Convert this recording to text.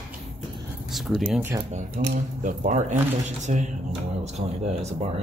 Screw the end cap back on. The bar end, I should say. I don't know why I was calling it that. It's a bar